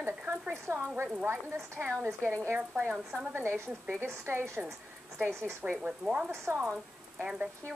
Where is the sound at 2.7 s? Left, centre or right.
Right.